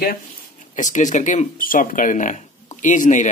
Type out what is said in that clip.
है, स्क्रैच करके सॉफ्ट कर देना है, एज नहीं रहे।